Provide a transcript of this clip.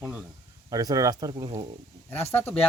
15 দিন। আর এছাড়া রাস্তার কোনো রাস্তা তো বেহাল।